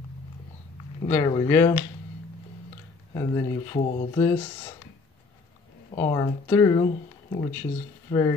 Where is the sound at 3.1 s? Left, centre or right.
Centre.